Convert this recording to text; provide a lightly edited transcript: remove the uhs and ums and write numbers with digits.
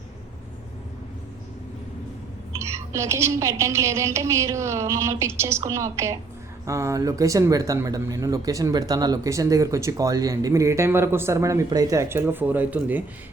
Location పెట్టండి, లేదంటే మీరు మమ్మల్ని పిక్ చేసుకున్న ఓకే. లొకేషన్ పెడతాను మేడం, నేను లొకేషన్ పెడతాను. ఆ లొకేషన్ దగ్గరికి వచ్చి కాల్ చేయండి. మీరు ఏ టైం వరకు వస్తారు మేడం? ఇప్పుడైతే యాక్చువల్గా 4 అవుతుంది.